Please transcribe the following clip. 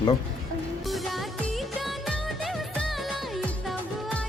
रातीच्या 9 दिवसाला येता.